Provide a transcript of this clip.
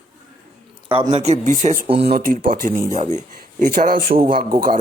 আপনাকে বিশেষ উন্নতির পথে নিয়ে যাবে। এছাড়াও সৌভাগ্য।